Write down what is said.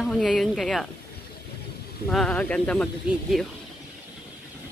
Panahon ngayon kaya maganda mag-video.